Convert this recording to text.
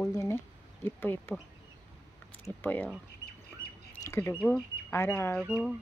올리네. 이뻐 이뻐 이뻐요. 그리고 아라하고.